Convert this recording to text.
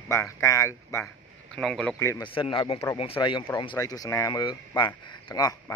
បាទកាវបាទក្នុងក្លុកក្លៀតម៉ាស៊ីនឲ្យបងប្រុសបងស្រីបងប្រុសបងស្រីទស្សនាមើលបាទទាំងអស់។